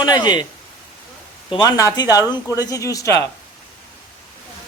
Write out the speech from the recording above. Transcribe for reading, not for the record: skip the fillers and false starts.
হয়েছে? তোমার নাতি দারুণ করেছে জুসটা।